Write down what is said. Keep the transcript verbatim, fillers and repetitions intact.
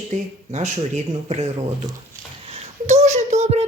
Нашу рідну природу. Дуже добре.